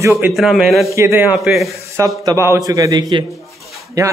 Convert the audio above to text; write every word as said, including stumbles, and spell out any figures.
जो इतना मेहनत किए थे यहाँ पे सब तबाह हो चुका है। देखिए यहाँ।